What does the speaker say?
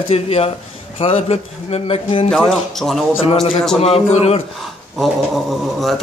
Eftir, já, hraðaupphlaup með megnið. Já, svo hann opinn að stíga koma af góðri vörn. Og þetta.